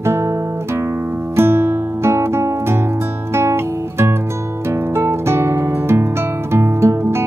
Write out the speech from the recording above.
(no speech)